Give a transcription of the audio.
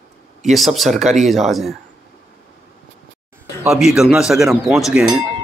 ये सब सरकारी जहाज़ हैं। अब ये गंगा सागर हम पहुंच गए हैं।